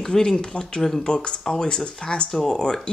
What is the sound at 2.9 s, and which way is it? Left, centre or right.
Speech, left.